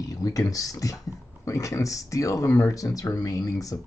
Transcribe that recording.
We can steal the merchant's remaining